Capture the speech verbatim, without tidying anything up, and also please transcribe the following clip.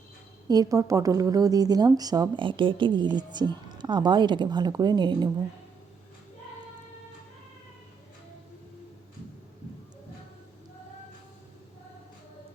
এরপর পটলগুলোও দিয়ে দিলাম, সব একে একে দিয়ে দিচ্ছি। আবার এটাকে ভালো করে নেড়ে নেব।